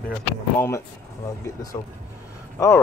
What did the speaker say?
Bear with me a moment. I'll get this open. All